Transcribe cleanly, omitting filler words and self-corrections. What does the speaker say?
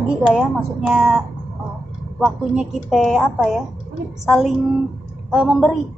Lah ya, maksudnya waktunya kita apa ya, saling memberi.